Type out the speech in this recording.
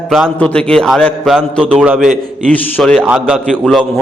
প্রান্ত থেকে আরেক প্রান্ত দৌড়াবে, ঈশ্বরের আজ্ঞাকে উল্লঙ্ঘন।